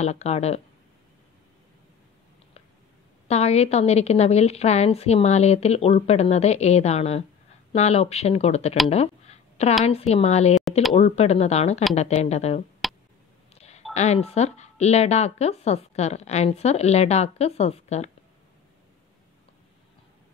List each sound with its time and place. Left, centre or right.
0.0 s speech: left
3.3 s speech: left
8.9 s a sound: left
9.8 s speech: left
13.6 s a sound: left
13.9 s speech: left